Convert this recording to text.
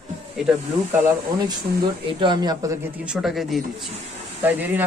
এটা blue colour, অনেক সুন্দর। এটা আমি আপনাদেরকে 300 টাকায় দিয়ে দিচ্ছি, তাই দেরি না।